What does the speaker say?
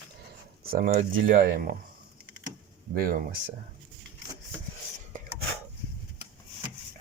Це ми відділяємо. Дивимося.